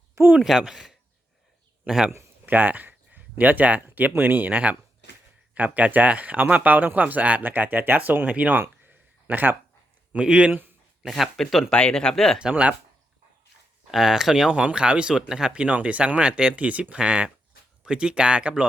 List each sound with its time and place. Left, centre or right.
0.3 s speech: centre
2.5 s speech: right
8.8 s a sound: right
10.1 s a man's voice: centre
11.1 s speech: centre
11.7 s speech: centre
12.4 s speech: centre
13.9 s speech: centre